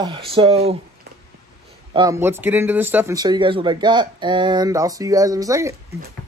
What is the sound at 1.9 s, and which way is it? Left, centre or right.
Speech, centre.